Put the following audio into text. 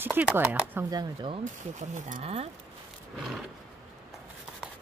시킬 거예요. 성장을 좀 시킬 겁니다.